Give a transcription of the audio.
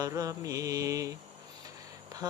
รมี พ